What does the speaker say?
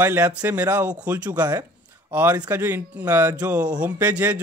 Mobile app से मेरा वो खुल चुका है और इसका जो होम पेज है।